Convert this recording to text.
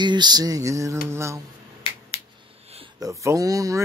You singing along. The phone.